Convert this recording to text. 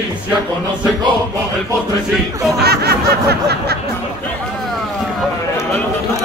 Conoce como el postrecito.